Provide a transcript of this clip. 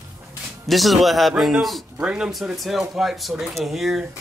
This is what happens. Bring them to the tailpipe so they can hear.